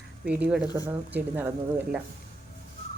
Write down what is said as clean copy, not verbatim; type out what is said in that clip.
Video എടുക്കുന്നതും ചെടി നടുന്നതും എല്ലാം.